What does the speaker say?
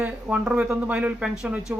ఒంటరి వితంతు మహిళల పెన్షన్ వచ్చే.